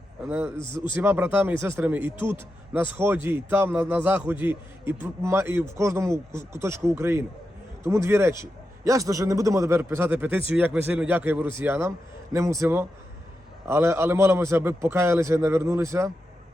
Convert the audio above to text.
З усіма братами і сестрами і тут, на сході, і там, на заході, і в кожному куточку України. Тому дві речі. Ясно, що не будемо тепер писати петицію, як ми сильно дякуємо росіянам, не мусимо. Але молимося, аби покаялися і навернулися.